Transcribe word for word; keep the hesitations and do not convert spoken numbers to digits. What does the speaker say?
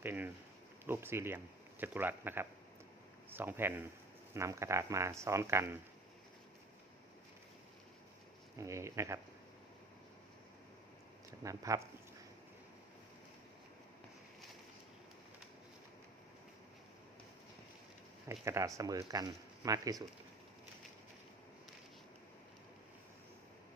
เป็นรูปสี่เหลี่ยมจัตุรัสนะครับ สองแผ่นนำกระดาษมาซ้อนกัน อย่างนี้นะครับ จากนั้นพับ ให้กระดาษเสมอกันมากที่สุด